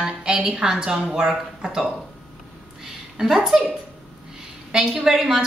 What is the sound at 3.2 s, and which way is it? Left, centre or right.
Speech, right.